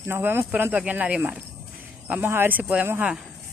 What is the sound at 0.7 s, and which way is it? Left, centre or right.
Speech, right.